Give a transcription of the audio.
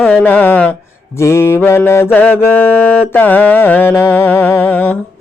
जीवन जगताना.